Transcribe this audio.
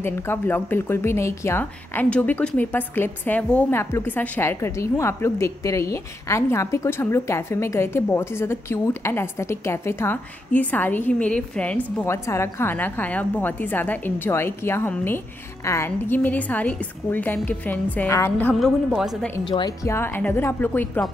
दिन का व्लॉग बिल्कुल भी नहीं किया एंड जो भी कुछ मेरे पास क्लिप्स है वो मैं आप लोग के साथ शेयर कर रही हूँ, आप लोग देखते रहिए। एंड यहाँ पे कुछ हम लोग कैफ़े में गए थे, बहुत ही ज़्यादा cute and aesthetic cafe था। ये सारे ही मेरे फ्रेंड्स, बहुत सारा खाना खाया, बहुत ही ज़्यादा इन्जॉय किया हमने। एंड ये मेरे सारे स्कूल टाइम के फ्रेंड्स हैं एंड हम लोगों ने बहुत ज़्यादा इन्जॉय किया। एंड अगर आप लोग को एक प्रॉपर